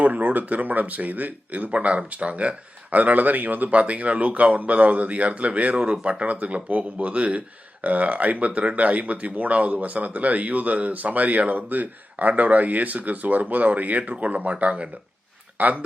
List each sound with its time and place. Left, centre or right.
0.0 s speech: right